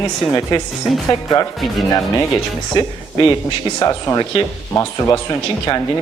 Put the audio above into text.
Penisin ve testisin tekrar bir dinlenmeye geçmesi ve 72 saat sonraki mastürbasyon için kendini